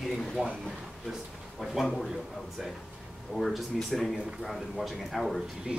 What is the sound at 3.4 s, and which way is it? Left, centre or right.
Speech, centre.